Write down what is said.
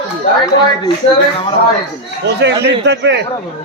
বলছে লিড থাকবে।